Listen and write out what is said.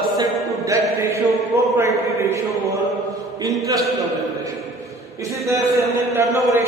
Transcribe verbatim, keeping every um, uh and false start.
Asset to debt ratio, proprietary ratio और interest coverage ratio. इसी तरह से हमने टर्नओवर।